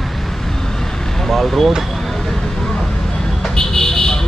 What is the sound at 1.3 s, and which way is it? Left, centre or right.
Speech, centre.